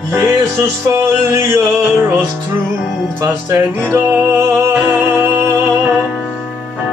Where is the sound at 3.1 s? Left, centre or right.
Right.